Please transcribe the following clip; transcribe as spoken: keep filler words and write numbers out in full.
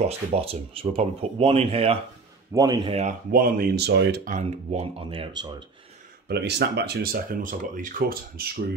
Across the bottom. So we'll probably put one in here, one in here, one on the inside and one on the outside. But let me snap back to you in a second once I've got these cut and screwed.